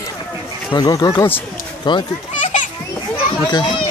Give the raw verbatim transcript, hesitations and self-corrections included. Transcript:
Go on, go on, go on, go on. Go on. Okay.